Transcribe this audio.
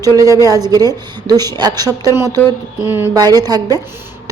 চলে যাবে আজকের, এক সপ্তাহের মতো বাইরে থাকবে।